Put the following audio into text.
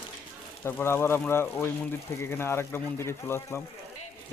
তারপর আবার আমরা ওই মন্দির থেকে এখানে আর একটা মন্দিরে চলে আসলাম।